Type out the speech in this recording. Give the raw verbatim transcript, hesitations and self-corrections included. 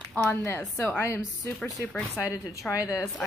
on this. So I am super, super excited to try this.